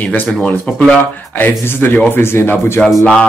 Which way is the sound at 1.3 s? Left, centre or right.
Left.